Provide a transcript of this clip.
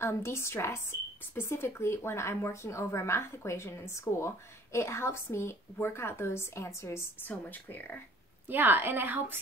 De-stress, specifically when I'm working over a math equation in school. It helps me work out those answers so much clearer. Yeah, and it helps